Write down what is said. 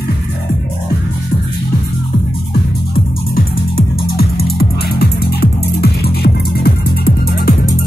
(no speech)